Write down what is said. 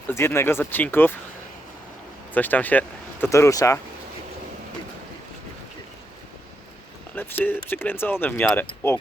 Z jednego z odcinków. Coś tam się to rusza. Ale przykręcone w miarę. O.